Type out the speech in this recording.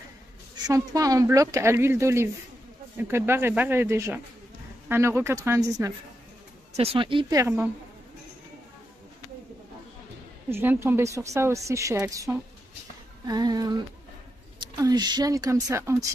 Shampoing en bloc à l'huile d'olive. Le code barre est barré déjà. 1,99 €. Ça sent hyper bon. Je viens de tomber sur ça aussi chez Action. Un gel comme ça anti.